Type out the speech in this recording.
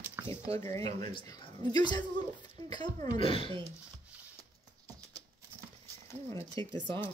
Okay, plug her in. Oh, there's the power. Yours has a little fucking cover on that thing. I don't want to take this off.